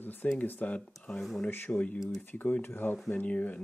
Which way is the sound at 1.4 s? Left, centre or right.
Left.